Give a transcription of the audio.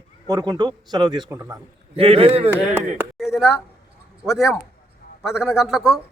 కోరుకుంటూ సెలవు తీసుకుంటున్నాను. జై భీమ్. తేదీన ఉదయం 11 గంటలకు.